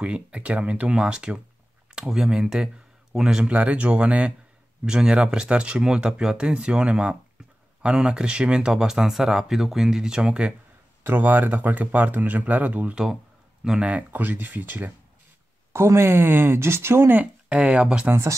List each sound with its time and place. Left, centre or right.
0.0 s speech: centre
3.5 s speech: centre
11.1 s speech: right
12.9 s speech: centre; by 15.0 s right
15.7 s speech: right
17.2 s speech: centre